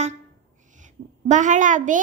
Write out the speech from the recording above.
ಬಹಳ.